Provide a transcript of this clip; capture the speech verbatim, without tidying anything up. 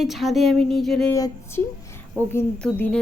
ছাদে আমি নিয়ে চলে যাচ্ছি। ও কিন্তু দিনের।